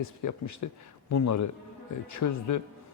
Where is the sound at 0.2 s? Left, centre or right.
Left.